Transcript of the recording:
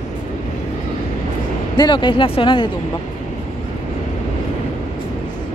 De lo que es la zona de Dumbo.